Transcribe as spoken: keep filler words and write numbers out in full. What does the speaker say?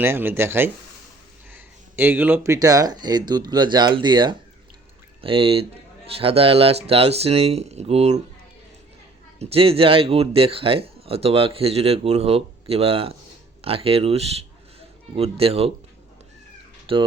আমি দেখাই। এইগুলো পিঠা, এই দুধগুলো জাল দিয়া এই সাদা এলাচ, দালচিনি গুড়, যে যাই গুড় দেখায়, অথবা খেজুরের গুড় হোক কিংবা আখের রস গুড় দিয়ে হোক। তো।